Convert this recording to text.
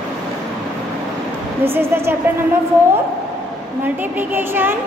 This is the chapter number 4, multiplication.